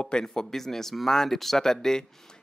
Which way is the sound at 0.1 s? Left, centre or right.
Centre.